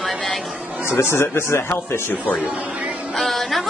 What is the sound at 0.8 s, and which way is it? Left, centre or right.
Speech, left.